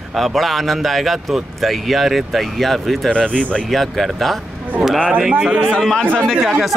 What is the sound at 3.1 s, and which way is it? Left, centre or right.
Speech, left.